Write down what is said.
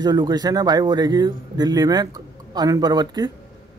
जो लोकेशन है भाई वो रहेगी दिल्ली में आनंद पर्वत की।